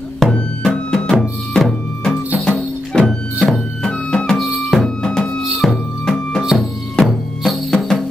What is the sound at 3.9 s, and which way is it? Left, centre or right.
Music, centre.